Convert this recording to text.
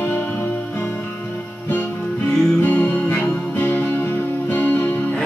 You.